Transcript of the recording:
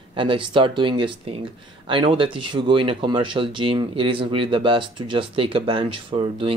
And I start doing this thing. I know that if you go in a commercial gym, it isn't really the best to just take a bench for doing